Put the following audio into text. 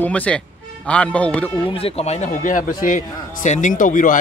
ꯑꯃꯁꯦ ꯑꯍꯥꯟꯕ ꯍꯧꯕꯗ ꯎ ꯑꯃꯁꯦ ꯀꯃꯥꯏꯅ ꯍꯧꯒꯦ ꯍꯥꯏꯕꯁꯦ ꯁꯦꯟꯗꯤꯡ ꯇꯧꯕꯤꯔꯣ ꯍꯥꯏ।